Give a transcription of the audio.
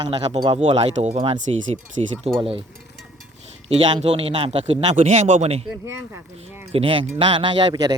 นะครับ เพราะว่าวัวหลายตัวประมาณ 40 ตัวเลย อีกอย่างช่วงนี้น้ำก็ขึ้น น้ำขึ้นแฮงบ่มื้อนี้ ขึ้นแฮงค่ะ ขึ้นแฮง ขึ้นแฮง หน้ายายไปจะได้